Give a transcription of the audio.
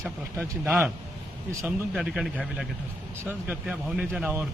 प्रश्नाची नाळ ही समजून त्या ठिकाणी घ्यावी लागत असते. सहजगत्या भावनेच्या नावावर.